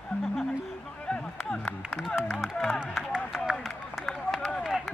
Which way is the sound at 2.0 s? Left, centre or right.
Centre.